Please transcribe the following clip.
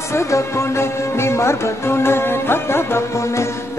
صدا کنه، می مار بدونه پتا بخونه.